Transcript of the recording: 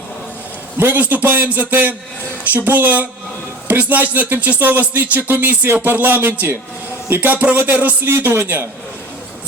Ми виступаємо за те, щоб була призначена тимчасова слідча комісія в парламенті, яка проведе розслідування.